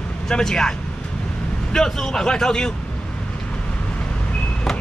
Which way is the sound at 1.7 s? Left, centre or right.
Centre.